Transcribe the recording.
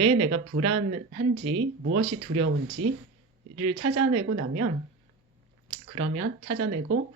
왜 내가 불안한지, 무엇이 두려운지를 찾아내고 나면, 그러면 찾아내고.